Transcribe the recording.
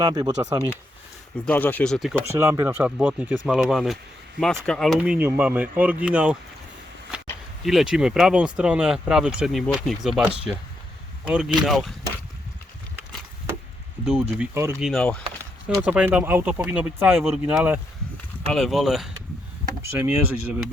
Lampie, bo czasami zdarza się, że tylko przy lampie na przykład błotnik jest malowany. Maska aluminium, mamy oryginał. I lecimy prawą stronę. Prawy przedni błotnik, zobaczcie, oryginał. Dół drzwi oryginał. Z tego co pamiętam, auto powinno być całe w oryginale, ale wolę przemierzyć, żeby